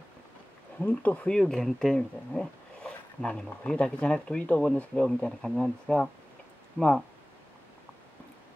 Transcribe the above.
ほんと冬限定みたいなね。何も冬だけじゃなくてもいいと思うんですけど、みたいな感じなんですが、まあ、